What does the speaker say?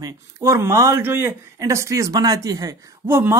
हैं। और माल जो ये इंडस्ट्रीज बनाती है वो।